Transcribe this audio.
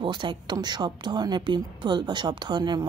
অবস্থা, একদম সব ধরনের পিম্পল বা সব ধরনের।